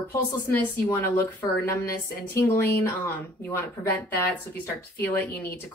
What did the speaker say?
Pulselessness, you want to look for numbness and tingling. You want to prevent that. So if you start to feel it, you need to